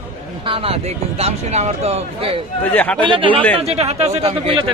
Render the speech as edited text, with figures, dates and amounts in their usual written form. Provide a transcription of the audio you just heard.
না না, দেখুন দাম শুনে আমার তো। তো যে হাটে যে ঘুরলেন, যেটা হাতে আছে এটা তো বলে দেন।